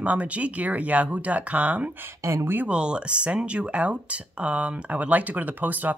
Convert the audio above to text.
mamaggear@yahoo.com, and we will send you out. I would like to go to the post office.